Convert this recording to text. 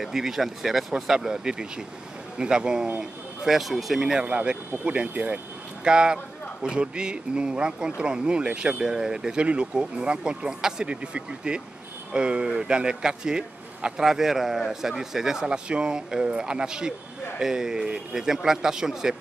Dirigeants, de ces responsables DDG. Nous avons fait ce séminaire-là avec beaucoup d'intérêt, car aujourd'hui, nous rencontrons, nous les chefs des élus locaux, nous rencontrons assez de difficultés dans les quartiers à travers c'est-à-dire ces installations anarchiques et les implantations de ces